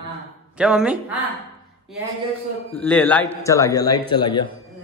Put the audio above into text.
क्या मम्मी? हाँ, ले लाइट चला गया, लाइट चला गया।